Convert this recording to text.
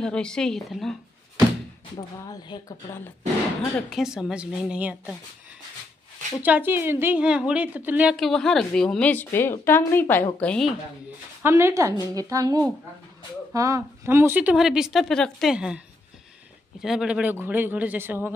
और वैसे ही इतना बवाल है, कपड़ा लत्ता कहाँ रखें समझ में ही नहीं आता। वो चाची दी है होड़ी तो ले आके वहाँ रख दी हो मेज पे, टांग नहीं पाए हो कहीं? हम नहीं टांगेंगे, टांगो। हाँ, हम उसी तुम्हारे बिस्तर पे रखते हैं। इतने बड़े बड़े घोड़े घोड़े जैसे होगा।